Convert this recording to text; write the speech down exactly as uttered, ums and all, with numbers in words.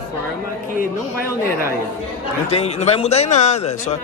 Forma que não vai onerar ele. Entendi. Não vai mudar em nada, só.